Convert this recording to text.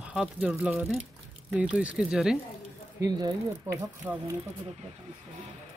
हाथ जरूर लगा दें, नहीं तो इसके जड़ें हिल जाएगी और पौधा खराब होने का पूरा पूरा चांस रहेगा।